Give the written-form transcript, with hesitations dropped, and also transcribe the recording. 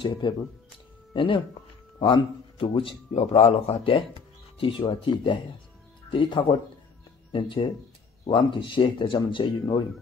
ཅེ་ཕེབས། ཨེ་ནི་ཝམ་དུ་བུ་ཅི་ཡོ་བྲ་ལོ་ཁ་ཏེ་ཐི་ཤུ་བ་ཐི་ཏེ་ཡ། དེ་ཐ་ཀོ་ཨེ་ཅེ་ཝམ་དེ་ཤེ་དེ་ཅམ་ཅེ་ཡུ་ནོ་ཡིན།